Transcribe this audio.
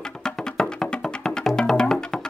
(no speech)